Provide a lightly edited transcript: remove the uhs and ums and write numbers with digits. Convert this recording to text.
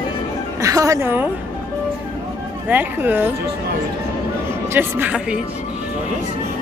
Oh no. They're cool. Just married. Just married.